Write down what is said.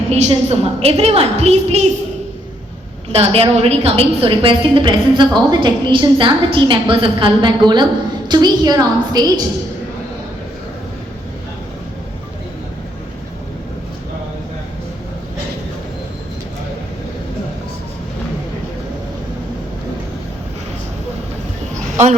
Technicians, everyone, please, please. They are already coming, so requesting the presence of all the technicians and the team members of Kalum and Golum to be here on stage. All